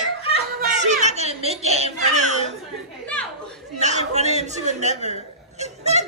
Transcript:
She's not gonna admit that in front of him. No. Not in front of him. She would never.